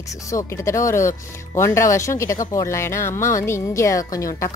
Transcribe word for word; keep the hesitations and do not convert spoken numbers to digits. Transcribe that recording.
So கிட்டத்தட்ட ஒரு ஒன்றரை வருஷம் கிட்டக்க போடலாம். ஏன்னா அம்மா வந்து இங்கே கொஞ்சம் டக்கு.